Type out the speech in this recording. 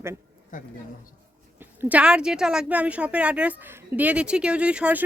যার যেটা লাগবে আমি শপের অ্যাড্রেস দিয়ে দিচ্ছি, কেউ যদি সরাসরি।